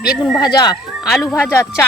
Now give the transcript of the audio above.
বেগুন ভাজা, আলু ভাজা, চা।